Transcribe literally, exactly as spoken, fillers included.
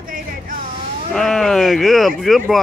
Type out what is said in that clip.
Uh, good, good.